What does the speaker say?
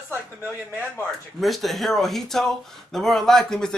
Just like the Million Man March. Mr. Hirohito, the more likely Mr.